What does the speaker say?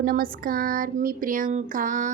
नमस्कार, मी प्रियंका.